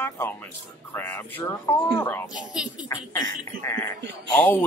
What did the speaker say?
Oh, Mr. Krabs, you're horrible. Always.